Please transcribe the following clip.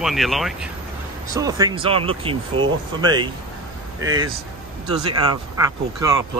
One you like. Sort of things I'm looking for, for me, is does it have Apple CarPlay?